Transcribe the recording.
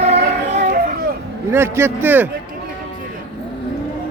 İnek gitti.